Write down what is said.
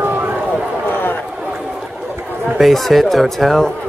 Base hit, Dotel.